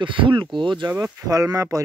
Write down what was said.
त्यो फुलको जब फलमा।